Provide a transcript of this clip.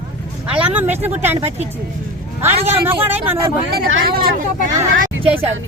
వాళ్ళమ్మ మిషన్ కుట్టాన్ని బతికిచ్చింది. వాడు ఇవాళ మగవాడై మన చేశాడు.